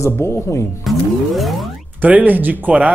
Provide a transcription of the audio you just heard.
Boa ou ruim? Trailer de Coragem.